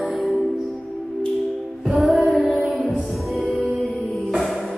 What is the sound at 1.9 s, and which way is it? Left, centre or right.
Music, centre.